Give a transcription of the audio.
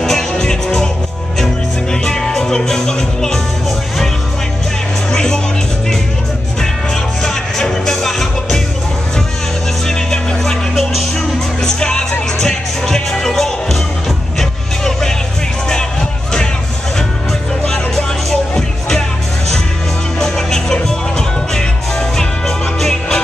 Hell gets broke every single year from November to close. But we bounce right back, we hard as steel. Step outside and remember how I feel. Proud of the city that feels like an old shoe. The skies and these taxi cabs are all blue. Everything around is faced out, placed out. Place around a rhyme slow paced out. Shit, don't you know what that's a part of my plan? Depending on my game.